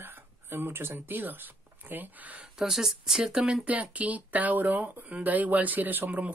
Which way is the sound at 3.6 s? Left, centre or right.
Right.